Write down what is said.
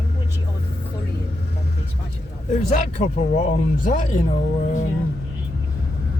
When she ordered curry in Bombay Spice, she was like, It was that couple what owns that, you know. Yeah.